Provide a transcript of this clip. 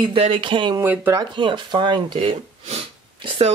That it came with, but I can't find it. So